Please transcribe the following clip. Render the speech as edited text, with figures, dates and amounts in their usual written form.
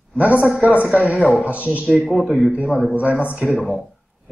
長崎から世界平和を発信していこうというテーマでございますけれども、